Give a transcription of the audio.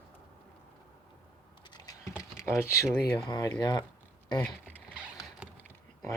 Açılıyor hala.